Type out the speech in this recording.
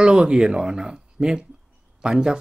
සරලව කියනවා නම් මේ පංච.